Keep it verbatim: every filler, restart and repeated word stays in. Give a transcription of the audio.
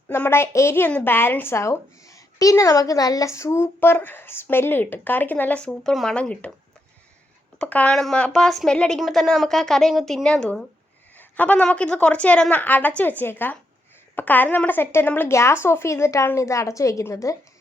നമ്മുടെ എരി ഒന്ന് ബാലൻസ് ആവും. പിന്നെ നമുക്ക് നല്ല സൂപ്പർ സ്മെല്ല് കിട്ടും, കറിക്ക് നല്ല സൂപ്പർ മണം കിട്ടും. അപ്പോൾ കാണുമ്പോൾ അപ്പോൾ ആ സ്മെല്ലടിക്കുമ്പോൾ തന്നെ നമുക്ക് ആ കറി അങ്ങ് തിന്നാൻ തോന്നും. അപ്പോൾ നമുക്കിത് കുറച്ച് നേരം ഒന്ന് അടച്ച് വെച്ചേക്കാം. അപ്പോൾ കറി നമ്മുടെ സെറ്റ്. നമ്മൾ ഗ്യാസ് ഓഫ് ചെയ്തിട്ടാണ് ഇത് അടച്ച് വെക്കുന്നത്.